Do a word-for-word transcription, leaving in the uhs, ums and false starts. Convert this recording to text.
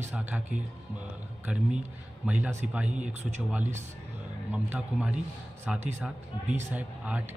शाखा के कर्मी महिला सिपाही एक सौ चौवालीस ममता कुमारी, साथ ही साथ बी सैप आठ।